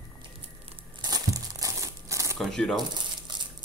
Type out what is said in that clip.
Canjeirão.